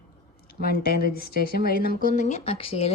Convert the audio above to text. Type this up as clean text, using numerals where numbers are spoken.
One time registration വഴി നമുക്കൊന്നെങ്കിൽ അക്ഷയയിൽ.